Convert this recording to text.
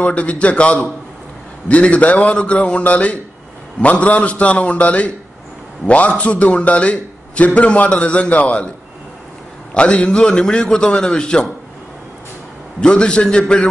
విద్య కాదు. దీనికి దైవానుగ్రహం ఉండాలి, మంత్రానుష్ఠానం ఉండాలి, వాక్శుద్ధి ఉండాలి, చెప్పిన మాట నిజం కావాలి. అది ఇందులో నిమిడీకృతమైన విషయం. జ్యోతిష్యం చెప్పేటువంటి.